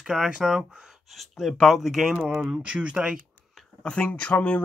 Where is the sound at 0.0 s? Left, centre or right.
Centre.